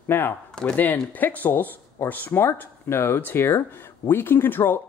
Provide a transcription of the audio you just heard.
Now, within Pixls or smart nodes here, we can control